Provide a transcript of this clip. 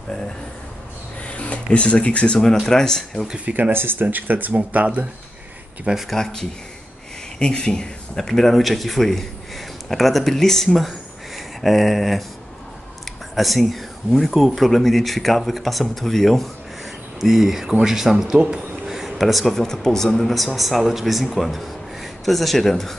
Esses aqui que vocês estão vendo atrás é o que fica nessa estante que está desmontada, que vai ficar aqui. Enfim, a primeira noite aqui foi agradabilíssima. Assim, o único problema identificável é que passa muito avião e como a gente está no topo, parece que o avião está pousando na sua sala de vez em quando. Tô exagerando.